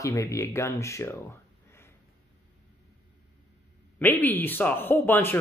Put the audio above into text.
Maybe a gun show. Maybe you saw a whole bunch